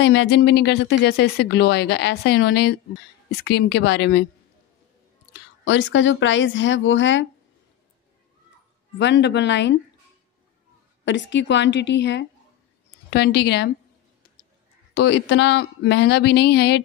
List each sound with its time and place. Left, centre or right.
0.0 s speech: left
5.7 s speech: left
8.9 s speech: left
11.1 s speech: left
15.0 s speech: left